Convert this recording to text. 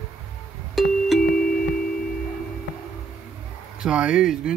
So I hear it's going.